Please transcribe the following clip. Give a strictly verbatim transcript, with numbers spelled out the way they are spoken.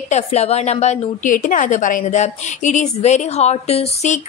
Flower number നൂറ്റി എട്ടിനകത്ത് പറയുന്നത്, "It is very hard to seek."